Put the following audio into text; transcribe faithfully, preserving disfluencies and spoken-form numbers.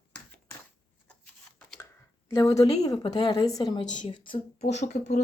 Для водоліїв випадає рицарь мечів. Це пошуки.